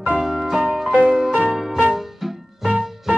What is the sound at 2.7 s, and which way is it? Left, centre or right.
Music, right.